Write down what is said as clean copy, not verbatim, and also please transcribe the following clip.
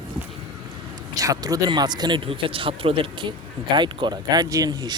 ছাত্রদের মাঝখানে ঢুকে ছাত্রদেরকে গাইড করা, গার্জিয়ান হিসেবে।